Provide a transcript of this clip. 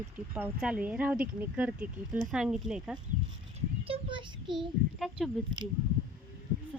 पाऊस चालू आहे, राहू दे की, मी करते की. तुला सांगितलंय का? चुपस की. काय चुबच की.